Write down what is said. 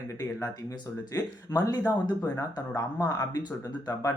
என்கிட்ட எல்லாத்தையுமே சொல்லுச்சு. மல்லி தான் வந்து பார்த்தீங்கன்னா தன்னோட அம்மா அப்படின்னு சொல்லிட்டு வந்து தப்பா.